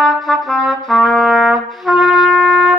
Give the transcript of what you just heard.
(no speech)